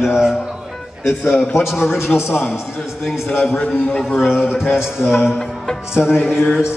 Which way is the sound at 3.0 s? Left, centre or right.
Centre.